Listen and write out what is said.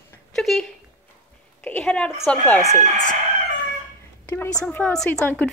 Chookie, get your head out of the sunflower seeds. Too many sunflower seeds aren't good